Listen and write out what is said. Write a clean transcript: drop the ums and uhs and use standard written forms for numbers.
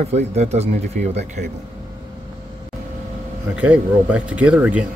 Hopefully that doesn't interfere with that cable. Okay, we're all back together again.